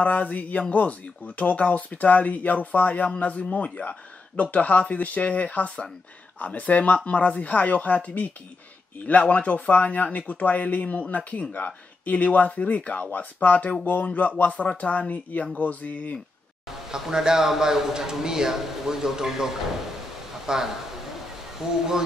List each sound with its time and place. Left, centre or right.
0.0 s speech: left
16.9 s a man's voice: centre